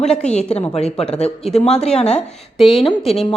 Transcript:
விளக்கு ஏற்றி நம்ம வழிபடுறது, இது மாதிரியான தேனும் தினைமா.